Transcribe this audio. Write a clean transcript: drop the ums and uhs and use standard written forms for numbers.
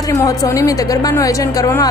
મહોત્સવ નિમિત્તે ગરબાનું આયોજન કરવામાં.